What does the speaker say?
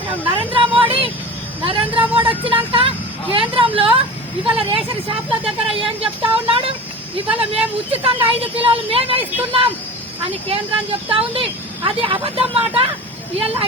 నరేంద్ర మోడీ వచ్చినాక కేంద్రంలో ఇవాళ రేషన్ షాప్ల దగ్గర ఏం చెప్తా ఉన్నాడు? ఇవాళ మేము ఉచితంగా 5 కిలోలు మేమే ఇస్తున్నాం అని కేంద్రం చెప్తా ఉంది. అది అబద్ధం మాట. ఇలా.